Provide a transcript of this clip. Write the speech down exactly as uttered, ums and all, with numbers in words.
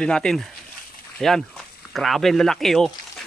Natin. Ayan. Grabe, ang lalaki oh.